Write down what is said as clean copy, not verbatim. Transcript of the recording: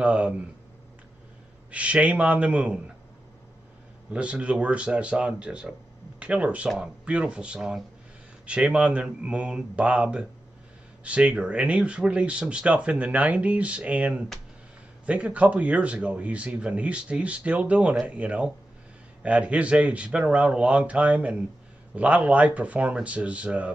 Shame on the Moon. Listen to the words of that song. Just a killer song. Beautiful song. Shame on the Moon, Bob Seger. And he's released some stuff in the 90s, and I think a couple years ago he's still doing it, you know. At his age, he's been around a long time and a lot of live performances.